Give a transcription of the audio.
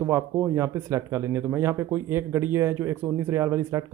तो वो आपको यहाँ पे सिलेक्ट कर लेनी है। तो मैं यहाँ पे कोई एक घड़ी है जो 119 रियाल वाली सिलेक्ट।